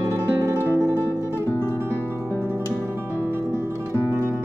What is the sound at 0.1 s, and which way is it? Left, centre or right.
Music, right.